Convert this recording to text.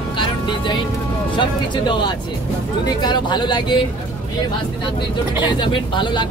কারণ ডিজাইন সব কিছু দেওয়া আছে। যদি কারো ভালো লাগে মেয়ে ভাস্তি নাতনির জন্য নিয়ে যাবেন, ভালো লাগবে।